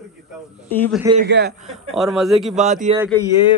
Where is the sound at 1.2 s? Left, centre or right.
Right.